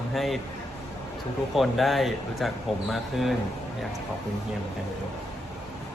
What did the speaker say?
ให้ ทุกๆคนได้รู้จักผมมากขึ้นอยากจะขอบคุณเฮียเหมือนกันครับ